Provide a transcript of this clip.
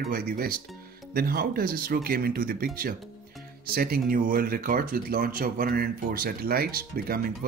By the West. Then how does ISRO came into the picture? Setting new world records with launch of 104 satellites, becoming